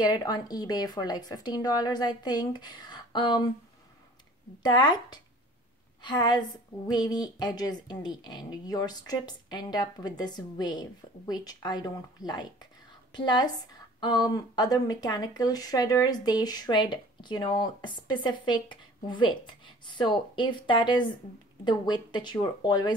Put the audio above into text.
Get it on eBay for like $15, I think. That has wavy edges in the end. Your strips end up with this wave, which I don't like. Plus, other mechanical shredders, they shred, you know, a specific width. So if that is the width that you're always